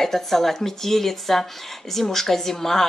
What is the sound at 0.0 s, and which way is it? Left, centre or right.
Speech, centre.